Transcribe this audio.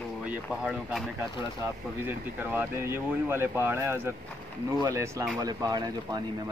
तो ये पहाड़ों का हमने कहा थोड़ा सा आपको विज़िट भी करवा दें। ये वही वाले पहाड़ हैं, हज़रत नूह अलैहिस्सलाम वाले पहाड़ हैं जो पानी में।